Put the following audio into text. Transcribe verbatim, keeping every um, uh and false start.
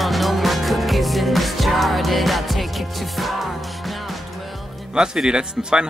No more cookies in this jar. Did I take it too far? Was wir die letzten zweieinhalb